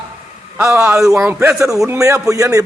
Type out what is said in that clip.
அவன் பேசுறது உண்மையா பொய்யான்னு.